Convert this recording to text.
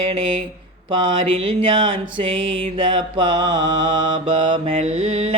പാരിൽ ഞാൻ ചെയ്ത പാപമെല്ലാം.